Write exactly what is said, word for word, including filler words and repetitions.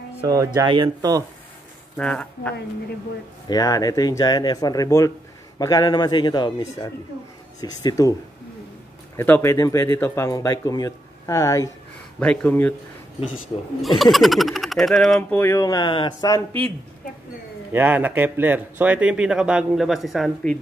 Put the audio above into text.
So, Giant to. Na, One, Revolt. Ayan, ito yung Giant F one Revolt. Magkano naman sa inyo to, Miss Ate? sixty-two. Ito, pwede pwede to pang bike commute. Hi! Bike commute, misis ko. Ito naman po yung uh, Sunpeed. Kepler. Yan, na Kepler. So, ito yung pinakabagong labas ni Sunpeed.